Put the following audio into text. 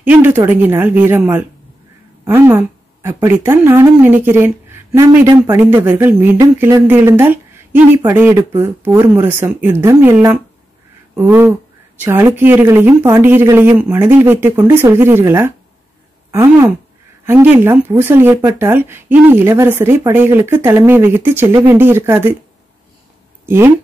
என்று தொடங்கினாள் வீரம்மாள். ஆமாம், அப்படித்தான் நானும் நினைக்கிறேன். நம்மிடம் பணிந்தவர்கள் மீண்டும் கிளர்ந்து எழுந்தால் இனி படையெடுப்பு, போர் முரசம், யுத்தம் எல்லாம். ஓ, சாளுக்கியர்களையும் பாண்டியர்களையும் மனதில் வைத்துக் கொண்டு சொல்கிறீர்களா? ஆமாம், அங்கெல்லாம் பூசல் ஏற்பட்டால் இனி இளவரசரே படைகளுக்கு தலைமை வகித்து செல்ல வேண்டி இருக்காது. ஏன்?